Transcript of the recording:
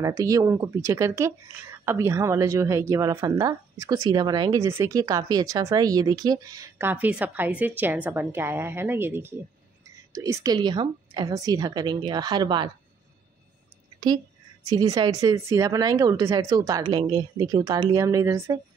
तो ये ऊन को पीछे करके अब यहाँ वाला जो है ये वाला फंदा इसको सीधा बनाएंगे, जिससे कि काफ़ी अच्छा सा ये देखिए काफ़ी सफाई से चैन सा बन के आया है ना, ये देखिए। तो इसके लिए हम ऐसा सीधा करेंगे हर बार, ठीक। सीधी साइड से सीधा बनाएंगे, उल्टे साइड से उतार लेंगे। देखिए उतार लिया हमने इधर से।